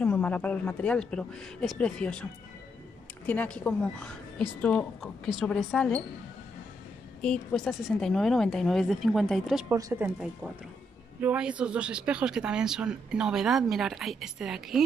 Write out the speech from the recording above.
Soy muy mala para los materiales, pero es precioso. Tiene aquí como esto que sobresale y cuesta 69,99, es de 53 por 74. Luego hay estos dos espejos que también son novedad. Mirad, hay este de aquí.